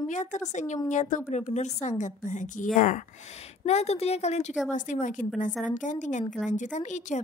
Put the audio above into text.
Ya, tersenyumnya tuh benar-benar sangat bahagia. Nah, tentunya kalian juga pasti makin penasaran kan dengan kelanjutan ijab.